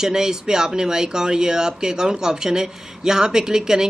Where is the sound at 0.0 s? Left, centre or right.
Centre.